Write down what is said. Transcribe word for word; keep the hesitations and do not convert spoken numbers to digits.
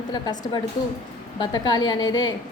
కష్టపడుతూ బతకాలి అనేదే.